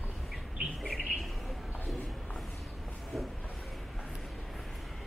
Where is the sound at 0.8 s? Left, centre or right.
Centre.